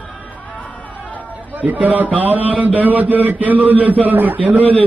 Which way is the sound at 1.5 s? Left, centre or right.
Right.